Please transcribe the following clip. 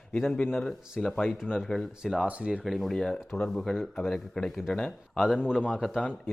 இதன் பின்னர் சில பயிற்றுனர்கள், சில ஆசிரியர்களினுடைய தொடர்புகள் அவருக்கு கிடைக்கின்றன. அதன் மூலமாகத்தான்.